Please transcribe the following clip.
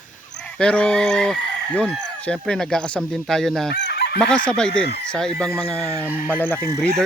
Pero yun, syempre nag-aasam din tayo na makasabay din sa ibang mga malalaking breeder.